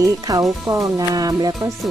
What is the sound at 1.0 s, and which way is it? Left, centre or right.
Speech, right.